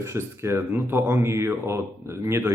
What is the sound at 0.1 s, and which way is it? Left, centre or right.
A man's voice, right.